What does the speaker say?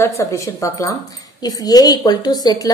Third subdivision பார்க்கலாம். If A equal to setல.